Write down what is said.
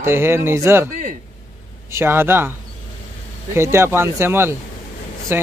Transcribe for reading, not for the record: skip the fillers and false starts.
ते हे निझर, शहादा, खेत्या पानसेमल.